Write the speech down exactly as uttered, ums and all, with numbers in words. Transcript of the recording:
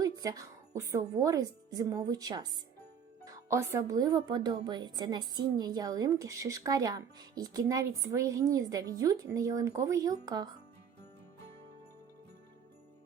У суворий зимовий час. Особливо подобається насіння ялинки шишкарям, які навіть свої гнізда в'ють на ялинкових гілках.